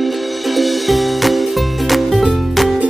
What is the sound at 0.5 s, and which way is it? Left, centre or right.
Music, centre.